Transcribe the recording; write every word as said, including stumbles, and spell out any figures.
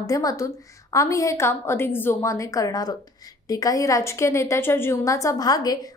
माध्यमातून आम्ही हे काम अधिक जोमाने करणार आहोत. टीका ही राजकीय नेत्याच्या जीवनाचा भाग आहे.